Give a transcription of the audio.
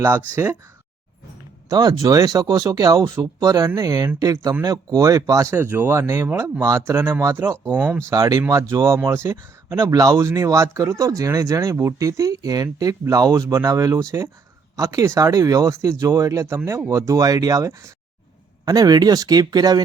લાગશે. તમે જોઈ શકો છો કે આવું સુપર અને એન્ટિક તમને કોઈ પાસે જોવા નહીં મળે, માત્ર ને માત્ર ઓમ સાડીમાં જ જોવા મળશે. અને બ્લાઉઝની વાત કરું તો ઝીણી ઝીણી બુટ્ટીથી એન્ટિક બ્લાઉઝ બનાવેલું છે. આખી સાડી વ્યવસ્થિત જોવો એટલે તમને વધુ આઈડિયા આવે અને વિડીયો સ્કીપ કર્યા.